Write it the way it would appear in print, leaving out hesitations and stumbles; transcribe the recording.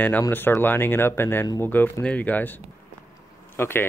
And I'm going to start lining it up, and then we'll go from there, you guys. Okay,